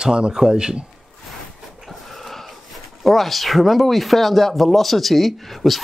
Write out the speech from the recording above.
Time equation. All right, remember we found out velocity was